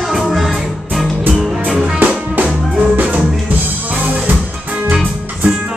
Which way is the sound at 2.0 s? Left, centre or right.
Right.